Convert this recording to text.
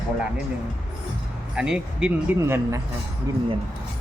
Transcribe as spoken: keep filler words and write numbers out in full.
โบราณนิดนึง อันนี้ดิ้นดิ้นเงินนะดิ้นเงิน